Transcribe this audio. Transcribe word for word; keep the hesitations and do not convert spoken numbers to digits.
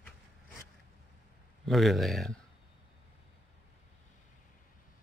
Look at that.